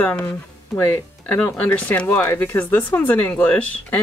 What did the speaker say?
Wait, I don't understand why, because this one's in English.